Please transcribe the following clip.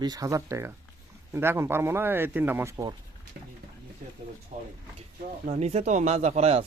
20,000 টাকা। কিন্তু এখন পারবো না, এই 3টা মাস পর। না, নিচে তো মাজা করাই আছে।